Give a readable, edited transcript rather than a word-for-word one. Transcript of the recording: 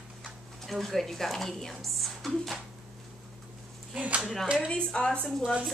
Oh good, you got mediums. Here, put it on. There are these awesome gloves.